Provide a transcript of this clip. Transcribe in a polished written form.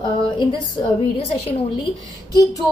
in this video session only कि जो।